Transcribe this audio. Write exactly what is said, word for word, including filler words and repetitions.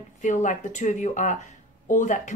Feel like the two of you are all that